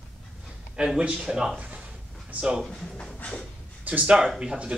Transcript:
and which cannot. So to start, we have to